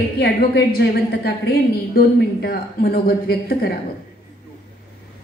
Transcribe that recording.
की ॲडव्होकेट जयवंत काकडे यांनी 2 मिनिटं मनोगत व्यक्त करावं.